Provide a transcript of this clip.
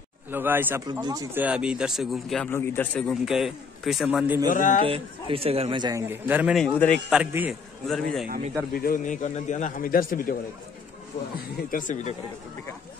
Hello guys, आप लोग देख सकते हैं अभी इधर से घूम के हम लोग इधर से घूम के फिर से मंदिर में घूम के फिर से घर में जाएंगे। घर में नहीं, उधर एक पार्क भी है, उधर भी जाएंगे। हम इधर वीडियो नहीं करने दिया ना, हम इधर से वीडियो करेंगे, इधर से वीडियो करेंगे।